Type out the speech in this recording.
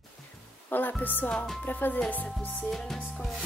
Olá pessoal, para fazer essa pulseira nós começamos.